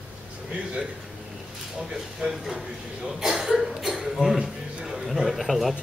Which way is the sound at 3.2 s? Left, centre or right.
Centre.